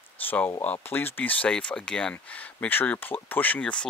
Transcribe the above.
So please be safe again. Make sure you're pushing your fluid.